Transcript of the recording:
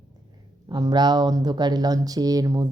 আমরা অন্ধকারে লঞ্চের মধ্যে।